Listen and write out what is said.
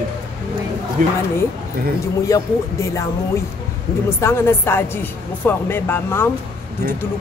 Mane ndi muya ku de la Moyi, ndi musangana sadi mu former ba membres, tudi.